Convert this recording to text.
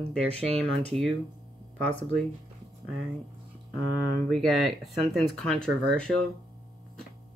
Their shame onto you, possibly. All right. We got something's controversial.